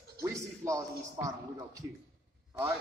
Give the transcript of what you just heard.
We see flaws and we spot them. We go Q. All right?